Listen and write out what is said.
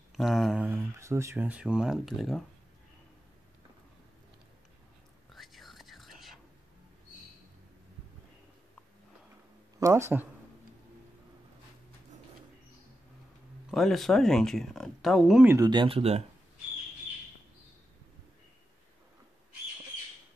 Ah, se tivesse filmado, que legal. Nossa. Olha só, gente. Tá úmido dentro da...